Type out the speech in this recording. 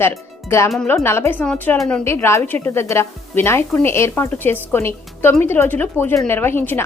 గ్రామంలో 40 సంవత్సరాల నుండి రావి చెట్టు దగ్గర వినాయకుడిని ఏర్పాటు చేసుకుని 9 రోజులు పూజలు నిర్వహించిన.